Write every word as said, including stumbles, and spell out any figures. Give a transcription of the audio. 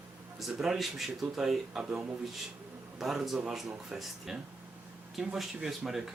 Zebraliśmy się tutaj, aby omówić bardzo ważną kwestię. Kim właściwie jest Maria?